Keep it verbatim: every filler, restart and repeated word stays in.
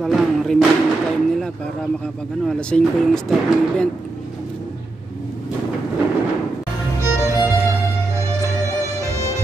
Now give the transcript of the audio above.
Na lang remaining time nila para makapag ano, alas singko yung start ng event.